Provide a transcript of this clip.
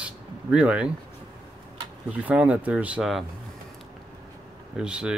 Relay, because we found that there's a